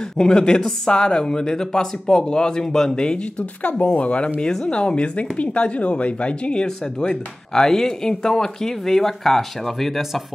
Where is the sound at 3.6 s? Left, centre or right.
Left.